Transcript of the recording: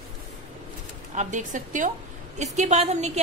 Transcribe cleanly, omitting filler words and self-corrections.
आप देख सकते हो। इसके बाद हमने क्या